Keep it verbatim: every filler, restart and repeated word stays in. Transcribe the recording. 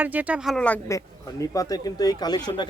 যেটা ভালো লাগবে। আর নিপাতে কিন্তু এই কালেকশনটা।